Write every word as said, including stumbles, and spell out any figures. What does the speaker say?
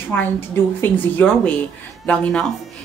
Trying to do things your way long enough.